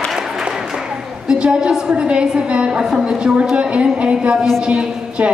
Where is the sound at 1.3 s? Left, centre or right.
Centre.